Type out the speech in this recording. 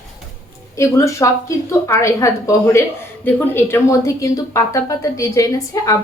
এগুলো সব কিন্তু 2.5 হাত বহরের। দেখুন, এটার মধ্যে কিন্তু পাতা পাতা ডিজাইন আছে।